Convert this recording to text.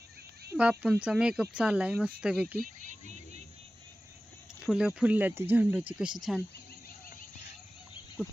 बापूंचा makeup चाललाय मस्तपैकी. फुलं फुलल्या ती झेंडूची कशी छान.